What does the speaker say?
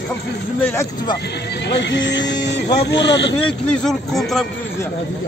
50 جملة العكتبه بغيتي فابور راه دغيا يكليزو ال contrat بكليزيا.